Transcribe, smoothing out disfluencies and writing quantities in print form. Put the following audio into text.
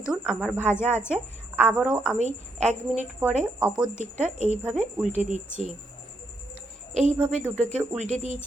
আমার ভাজা আছে। আবারও আমি 1 মিনিট পরে অপর দিকটা এইভাবে উল্টে দিচ্ছি। এইভাবে দুটোকে উল্টে দিয়েছি।